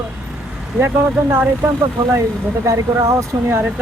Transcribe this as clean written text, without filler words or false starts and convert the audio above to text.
ইয়ে করার জন্য আর এই প্রান্ত খোলাই, যাতে গাড়ি করে আওয়াজ শুনি। আর।